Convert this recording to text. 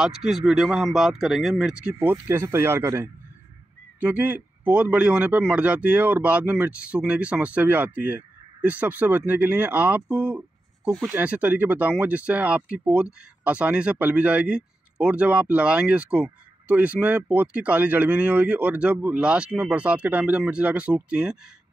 आज की इस वीडियो में हम बात करेंगे मिर्च की पौध कैसे तैयार करें, क्योंकि पौध बड़ी होने पर मर जाती है और बाद में मिर्च सूखने की समस्या भी आती है। इस सब से बचने के लिए आपको कुछ ऐसे तरीके बताऊंगा जिससे आपकी पौध आसानी से पल भी जाएगी और जब आप लगाएंगे इसको तो इसमें पौध की काली जड़ भी नहीं होगी। और जब लास्ट में बरसात के टाइम पे जब मिर्ची जाकर सूखती हैं।